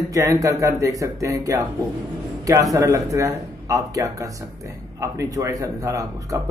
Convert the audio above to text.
चयन कर कर देख सकते हैं कि आपको क्या सरल लगता है, आप क्या कर सकते हैं, अपनी चॉइस अनुसार आप उसका।